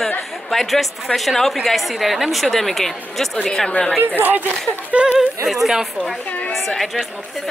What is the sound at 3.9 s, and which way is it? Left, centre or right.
Speech, right.